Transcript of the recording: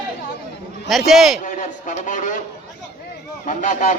నర్సీ. Riders 13, మందాకార్.